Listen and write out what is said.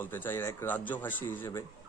বলতে চাই এক রাজ্যবাসী হিসেবে।